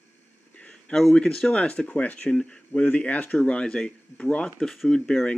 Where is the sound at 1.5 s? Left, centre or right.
Left; by 4.9 s centre.